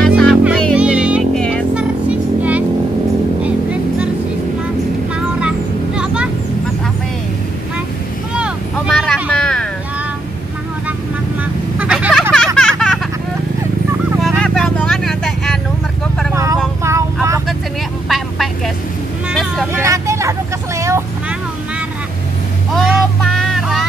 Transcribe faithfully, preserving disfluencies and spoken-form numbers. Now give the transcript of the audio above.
Sapi jenenge, guys. Persis, guys. Eh, persis Mas Mahora. Itu apa? Mas Afe. Mas Lo. Oma Rahma. Ya, Mahora Mah Mah. Wong apa omongan ngantek anu mergo bareng ngomong apa ke jenenge empek-empek, guys. Wis yo nate langsung kesleo. Mahomara. Oma.